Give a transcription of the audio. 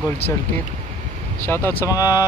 Gold Circuit. Shoutout sa mga